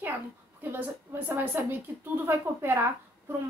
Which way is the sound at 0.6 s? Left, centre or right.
Right.